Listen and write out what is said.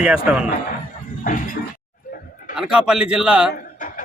చేస్తా ఉన్నాం. అనకాపల్లి జిల్లా.